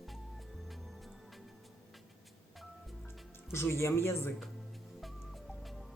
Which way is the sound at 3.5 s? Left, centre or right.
Left.